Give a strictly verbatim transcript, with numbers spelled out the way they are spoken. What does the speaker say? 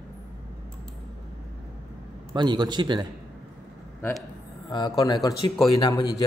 Bác nhìn con chip này này. Đấy, à, con này con chip Core i năm, bác nhìn chưa?